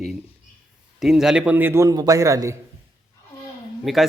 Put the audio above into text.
तीन तीन झाले, पण हे दोन बाहेर आले. मी काय?